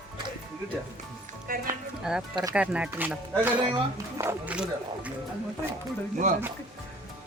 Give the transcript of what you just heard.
അതപ്പുറം Karnataka.